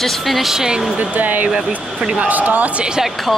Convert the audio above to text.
Just finishing the day where we pretty much started at